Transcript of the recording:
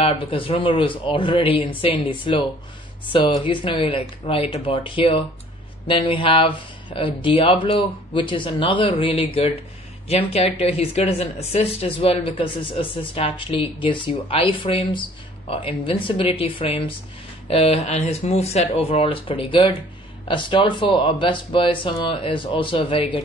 Because Rimuru is already insanely slow, so he's gonna be like right about here. Then we have Diablo, which is another really good gem character. He's good as an assist as well, because his assist actually gives you iframes or invincibility frames, and his moveset overall is pretty good. Astolfo, our best boy summer, is also a very good